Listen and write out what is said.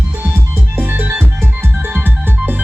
(no speech)